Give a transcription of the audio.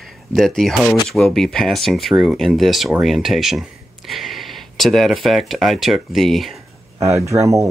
that the hose will be passing through in this orientation. To that effect, I took the Dremel